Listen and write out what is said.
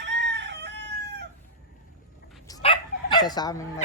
Isa sa aming.